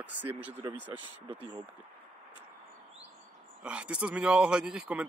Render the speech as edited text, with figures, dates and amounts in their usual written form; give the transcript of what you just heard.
Si je můžete dovíst až do té hloubky. Ty jsi to zmiňoval ohledně těch komentářů.